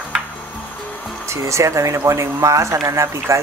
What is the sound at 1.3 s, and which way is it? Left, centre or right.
Speech, right.